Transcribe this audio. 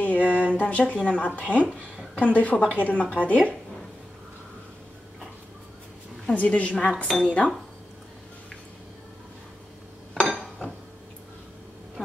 اندمجت لينا مع الطحين. كنضيفوا بقية المقادير، كنزيدو جوج معالق سنيده.